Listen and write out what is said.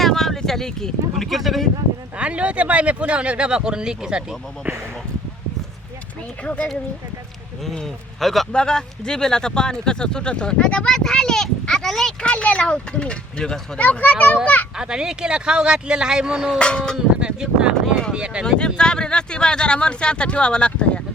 माऊलीच्या लेकी. कुणी केलं का हे? आणले होते बाई मी पुण्याहून एक डबा करून लेकीसाठी. खाऊ का तुम्ही? हाय का? बघा, जिभेला तर पाणी कसं सुटत. आता बस झाले, आता लय खाल्लेला आहोत तुम्ही. हे घास होता मला. अहो, आता लेकीला खाऊ घातलेलं आहे म्हणून आता जीभ चाबरी असते मग जीभ एखाद्याची. चाबरी नसती बाय, जरा मन शांत ठेवावं लागतं या.